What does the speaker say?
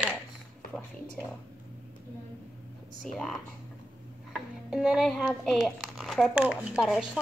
That's fluffy too. See that? And then I have a purple butterfly.